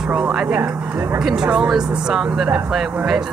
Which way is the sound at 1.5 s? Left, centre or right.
Centre.